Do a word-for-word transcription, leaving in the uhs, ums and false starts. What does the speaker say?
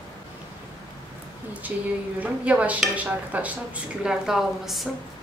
İyice yayıyorum. Yavaş yavaş arkadaşlar, bisküviler dağılmasın.